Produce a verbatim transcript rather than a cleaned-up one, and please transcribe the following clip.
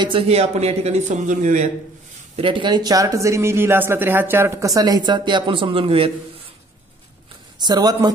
हे आपण या ठिकाणी समजून घेऊयात. तर या ठिकाणी चार्ट जरी मी लिहिला असला तरी हा चार्ट कसा लिहायचा ते आपण समजून घेऊयात. सर्वात.